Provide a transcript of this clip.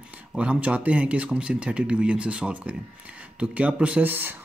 और हम चाहते हैं कि इसको हम सिंथेटिक डिवीजन से सॉल्व करें। तो क्या प्रोसेस?